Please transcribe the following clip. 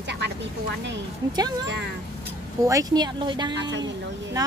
ចាក់បានតែ2000ទេ អញ្ចឹង ចា ព្រោះអីគ្នាអត់លុយដែរ អត់សូវមានលុយទេ។